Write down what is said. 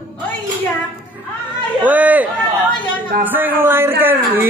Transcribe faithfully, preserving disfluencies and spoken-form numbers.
Oh iya. Woi. Sing melahirkan.